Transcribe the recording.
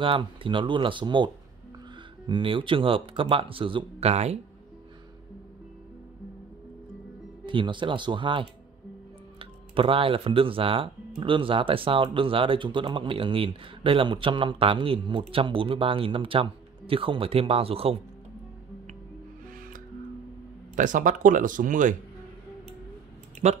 Thì nó luôn là số 1. Nếu trường hợp các bạn sử dụng cái thì nó sẽ là số 2. Price là phần đơn giá. Đơn giá tại sao? Đơn giá ở đây chúng tôi đã mặc định là 1000. Đây là 158.000, 143.500 chứ không phải thêm 3 số 0. Tại sao batch code lại là số 10? Batch.